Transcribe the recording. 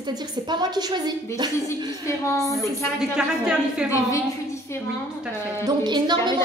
C'est-à-dire que c'est pas moi qui choisis. Des physiques différents, des caractères différents, des vécus différents. Oui, tout à fait. Donc énormément.